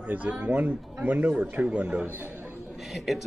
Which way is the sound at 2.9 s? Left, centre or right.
Centre.